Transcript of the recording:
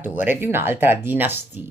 Di un'altra dinastia.